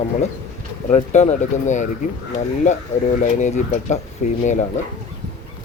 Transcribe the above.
നമ്മൾ റിട്ടേൺ എടുക്കുന്നതായിരിക്കും. നല്ല ഒരു ലൈനേജിൽപ്പെട്ട ഫീമെയിലാണ്.